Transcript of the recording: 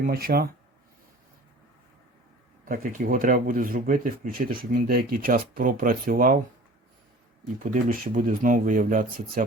Приймача. Так як його треба буде зробити, включити, щоб він деякий час пропрацював. І подивлюсь, чи буде знову виявлятися ця.